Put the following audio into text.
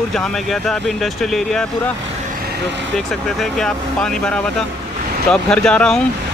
जहाँ मैं गया था अभी इंडस्ट्रियल एरिया है पूरा, जो देख सकते थे कि आप पानी भरा हुआ था। तो अब घर जा रहा हूँ।